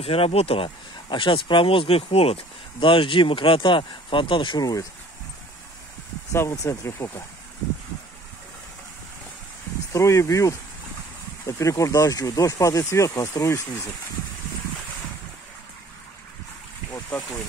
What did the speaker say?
Не работала, а сейчас промозглый холод, дожди, мокрота, фонтан шурует. В самом центре ФОКа. Струи бьют наперекор дождю. Дождь падает сверху, а струи снизу. Вот такой.